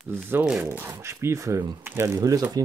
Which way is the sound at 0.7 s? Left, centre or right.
Right.